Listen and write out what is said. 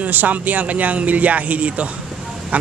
Something ang kanyang milyahe dito. Ang